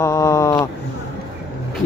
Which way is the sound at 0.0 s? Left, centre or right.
Centre.